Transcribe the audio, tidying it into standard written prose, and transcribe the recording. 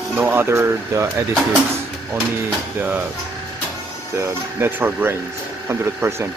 No other the additives, only the natural grains, 100%